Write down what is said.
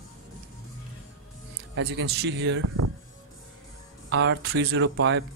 As you can see here, R30 pipe.